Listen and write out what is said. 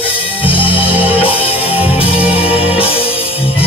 (no speech)